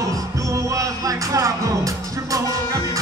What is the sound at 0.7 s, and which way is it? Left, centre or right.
Music, right.